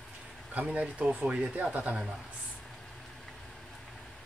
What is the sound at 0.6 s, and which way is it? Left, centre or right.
Speech, right.